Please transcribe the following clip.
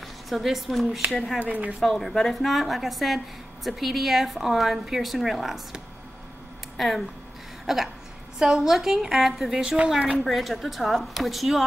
So this one you should have in your folder. But if not, like I said, it's a PDF on Pearson Realize. Okay, so looking at the Visual Learning Bridge at the top, which you